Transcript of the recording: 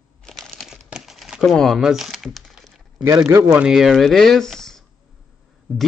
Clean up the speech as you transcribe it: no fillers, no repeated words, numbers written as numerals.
Come on, let's get a good one here. It is.